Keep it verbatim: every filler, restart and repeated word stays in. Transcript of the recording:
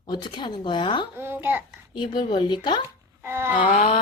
어떻게 하는 거야? 입을 벌릴까? 아.